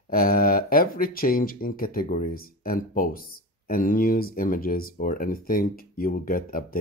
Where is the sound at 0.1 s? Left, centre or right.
Left.